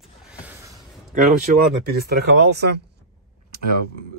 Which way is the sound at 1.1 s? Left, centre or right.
Right.